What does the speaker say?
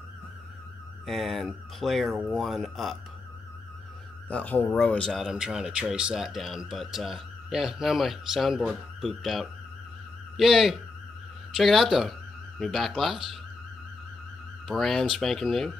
And player one up. That whole row is out. I'm trying to trace that down, but yeah, now my soundboard pooped out. Yay! Check it out though. New back glass. Brand spanking new.